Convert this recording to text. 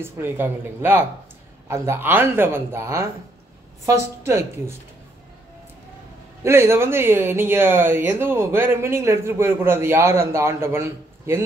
பண்ணியிருக்காங்க இல்லைங்களா, அந்த ஆண்டவன் தான் ஃபஸ்ட்டு அக்யூஸ்ட். இல்லை, இதை வந்து நீங்கள் எதுவும் வேறு மீனிங்கில் எடுத்துகிட்டு போயிடக்கூடாது. யார் அந்த ஆண்டவன், எந்த